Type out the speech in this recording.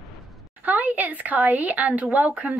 Hi, it's Kai and welcome